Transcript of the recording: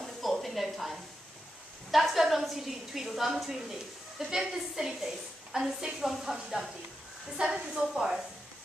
The fourth in no time. That square belongs to Tweedledum and Tweedledee. The fifth is a silly place, and the sixth belongs to Humpty Dumpty. The seventh is all forest.